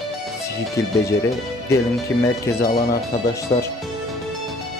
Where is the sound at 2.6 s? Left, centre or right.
Left.